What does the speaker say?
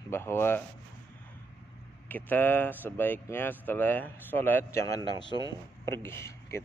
Bahwa kita sebaiknya setelah sholat jangan langsung pergi.